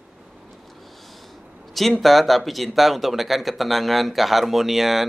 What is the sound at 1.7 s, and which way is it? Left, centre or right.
Speech, centre.